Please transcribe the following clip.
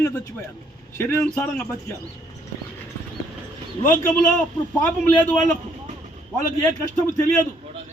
చచ్చిపోయారు, శరీరానుసారంగా బతికారు. లోకములో అప్పుడు పాపం లేదు వాళ్ళకు ఏ కష్టము తెలియదు.